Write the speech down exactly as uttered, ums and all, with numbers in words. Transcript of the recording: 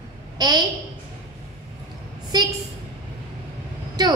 Eight six two.